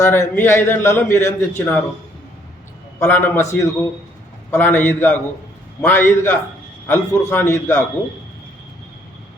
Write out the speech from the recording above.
సరే, మీ 5 ఏళ్లలో మీరేం తెచ్చినారు? ఫలానా మసీదుకు, ఫలానా ఈద్గాకు, మా ఈద్గా అల్ ఫుర్ఖాన్ ఈద్గాకు.